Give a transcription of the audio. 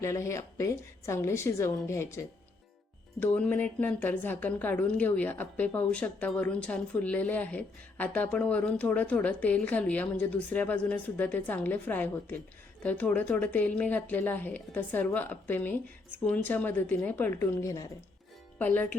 आपल्याला हे अप्पे चांगले शिजवून घ्यायचे. 2 मिनिट नंतर झाकण काढून घेऊया. अप्पे पाहू शकता, वरून छान फुललेले आहेत. आता आपण वरून थोडं थोडं तेल घालूया, म्हणजे दुसऱ्या बाजूने सुद्धा ते चांगले फ्राय होतील. तर थोडं थोडं तेल मी घातलेलं आहे. आता सर्व अप्पे मी स्पूनच्या मदतीने पलटून घेणार आहे. पलटले.